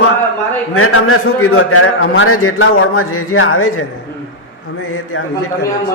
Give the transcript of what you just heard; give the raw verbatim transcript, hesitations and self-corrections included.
મારે મેં તમને શું કીધું અત્યારે, અમારે જેટલા વોર્ડમાં જે જે આવે છે ને, હમ. અમે એ ત્યાં વિઝિટ પણ તમે આ કરીએ.